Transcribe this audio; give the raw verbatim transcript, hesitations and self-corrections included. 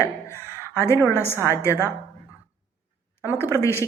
അതിനുള്ള സാധ്യത നമുക്ക് പ്രതീക്ഷിക്കാം.